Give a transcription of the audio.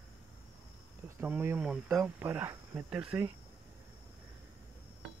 Está muy montado para meterse ahí.